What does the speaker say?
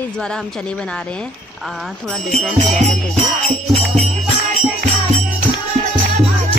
इस द्वारा हम चने बना रहे हैं, थोड़ा डिफरेंट हो जाएगा करके।